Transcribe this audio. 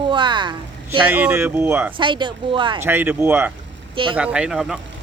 ว ชัยเดอบัว ชัยเดอะบัว ชัยเดอบัว ภาษาไทยนะครับเนาะ